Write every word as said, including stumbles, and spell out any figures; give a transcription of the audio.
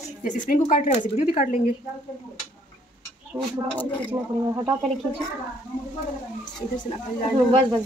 जैसे स्प्रिंग को काट रहे हैं वैसे वीडियो भी काट लेंगे। थोड़ा और खींचना पड़ेगा, हटाओ पहले खींचो। इधर से ना फैल जाए। बस बस।